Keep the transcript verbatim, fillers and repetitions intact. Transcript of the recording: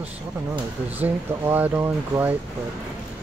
I don't know, the zinc, the iodine, great, but